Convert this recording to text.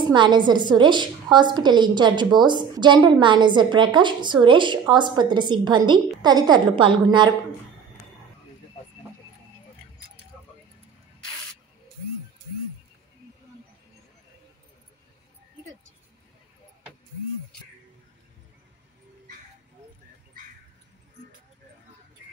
Manager Suresh, hospital incharge Bose, general manager Prakash, Suresh, ఆసుపత్రి సిబ్బంది తదితరులు పాల్గొన్నారు.